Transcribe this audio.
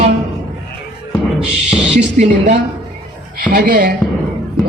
ಶಿಸ್ತಿನಿಂದ ಹಾಗೆ.